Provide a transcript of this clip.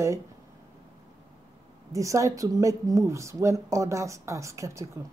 Decide to make moves when others are skeptical.